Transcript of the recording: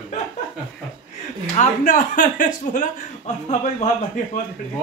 आपने ऑनेस्ट बोला और पापा जी बहुत बढ़िया, बहुत बढ़िया।